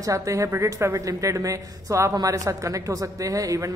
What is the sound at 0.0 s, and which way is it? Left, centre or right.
A woman's voice, right.